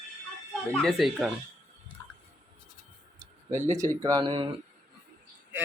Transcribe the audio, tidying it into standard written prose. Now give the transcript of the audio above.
വലിയ സൈക്കിളാണ്, വലിയ സൈക്കിളാണ്.